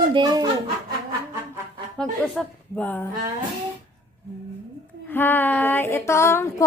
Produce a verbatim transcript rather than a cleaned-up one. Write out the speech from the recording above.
Hindi. Mag-usap ba? Hi! Ito ang